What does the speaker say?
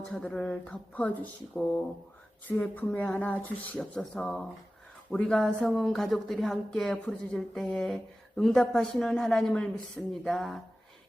저들을 덮어주시고 주의 품에 안아 주시옵소서. 우리가 성은 가족들이 함께 부르짖을 때에 응답하시는 하나님을 믿습니다.